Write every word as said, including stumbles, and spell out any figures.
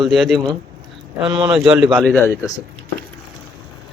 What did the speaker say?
দিয়ে দিমু। এখন মনে হয় জলটি ভালোই দেওয়া যেতেছে।